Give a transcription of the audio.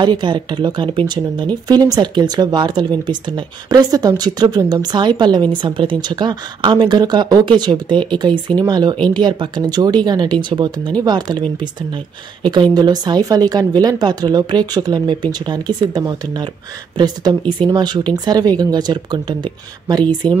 భార్య క్యారెక్టర్లో కనిపించనుందని film circles లో వార్తలు వినిపిస్తున్నాయి. ప్రస్తుతం చిత్ర బృందం సాయి పల్లవిని సంప్రదించగా ఆమె గనుక ఓకే చెబితే ఇక ఈ సినిమాలో ఎన్టీఆర్ పక్కన జోడీగా నటించబోతుందని వార్తలు వినిపిస్తున్నాయి. ఇక ఇందులో సైఫ్ అలీ ఖాన్ విలన్ పాత్రలో ప్రేక్షకులను మెప్పించడానికి సిద్ధమవుతున్నారు. ప్రస్తుతం ఈ సినిమా షూటింగ్ శరవేగంగా జరుపుకుంటుంది. మరి ఈ సినిమా